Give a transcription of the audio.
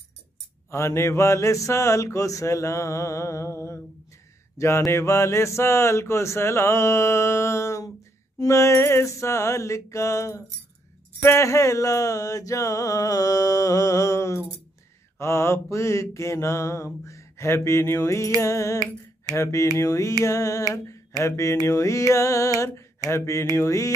आने वाले साल को सलाम, जाने वाले साल को सलाम, नए साल का पहला जाम आपके नाम। Happy new year, happy new year, happy new year, happy new year.